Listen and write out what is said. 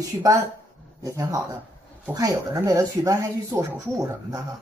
祛斑也挺好的。我看有的人为了祛斑还去做手术什么的哈。